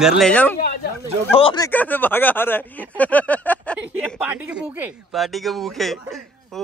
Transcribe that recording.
घर ले जाऊं? और कैसे भागा आ रहा है। ये पार्टी के भूखे, पार्टी के भूखे।